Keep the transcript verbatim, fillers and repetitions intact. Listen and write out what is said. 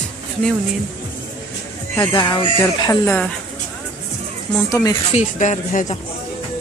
فنيونين. هذا عاود داير بحال manteau mais خفيف بارد هذا.